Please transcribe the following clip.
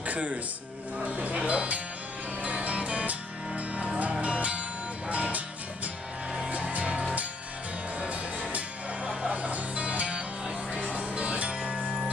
Cursing.